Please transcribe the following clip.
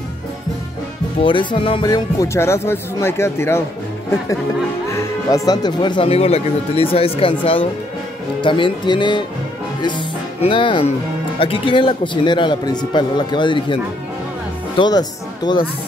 Por eso no, hombre, un cucharazo, eso es una y queda tirado. Bastante fuerza, amigos, la que se utiliza, es cansado. También tiene, es una... Aquí, ¿quién es la cocinera, la principal, la que va dirigiendo? Todas, todas.